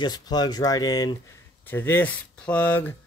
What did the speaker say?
Just plugs right in to this plug.